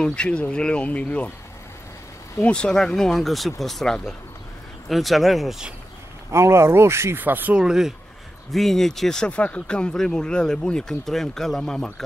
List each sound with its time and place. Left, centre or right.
0.0 s speech: centre
2.4 s speech: centre
6.3 s speech: right
7.2 s speech: right
7.5 s speech: centre
8.5 s speech: centre